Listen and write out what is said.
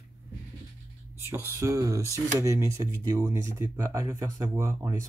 Sur ce, si vous avez aimé cette vidéo, n'hésitez pas à le faire savoir en laissant